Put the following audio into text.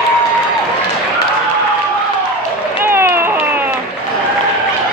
Oh.